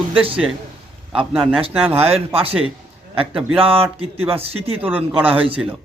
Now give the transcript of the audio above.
উদ্দেশ্যে আপনার ন্যাশনাল হাইওয়ের পাশে একটা বিরাট কৃত্তিবাস স্মৃতি তোরণ করা হয়েছিল।